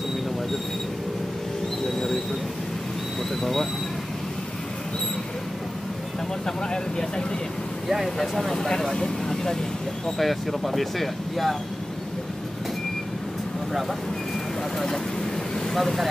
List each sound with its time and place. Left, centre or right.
6.4 s speech: left
8.2 s speech: centre
8.5 s speech: centre
10.0 s speech: centre
15.7 s speech: centre